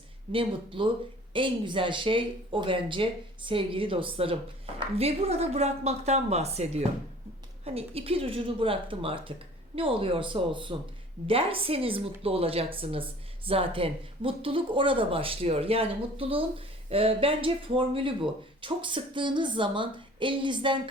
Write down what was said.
Ne mutlu, en güzel şey o bence sevgili dostlarım. Ve burada bırakmaktan bahsediyor. Hani ipin ucunu bıraktım artık. Ne oluyorsa olsun derseniz mutlu olacaksınız zaten. Mutluluk orada başlıyor. Yani mutluluğun bence formülü bu. Çok sıktığınız zaman elinizden